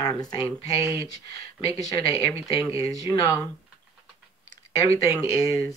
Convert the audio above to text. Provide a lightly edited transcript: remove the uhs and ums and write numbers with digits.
On the same page, making sure that everything is, you know, everything is.